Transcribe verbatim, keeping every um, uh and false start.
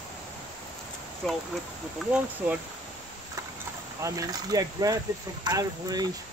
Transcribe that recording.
So with, with the longsword, I mean, yeah, granted, from out of range,